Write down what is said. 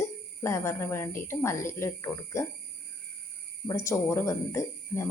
ഫ്ലേവറിന് വേണ്ടിയിട്ട് മല്ലിയില ഇട്ട് കൊടുക്കുക. നമ്മുടെ ചോറ് വെന്ത്.